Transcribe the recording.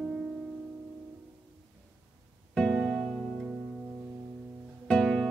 (no speech)